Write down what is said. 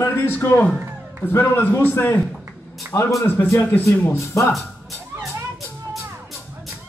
Disco, espero les guste algo en especial que hicimos. Va.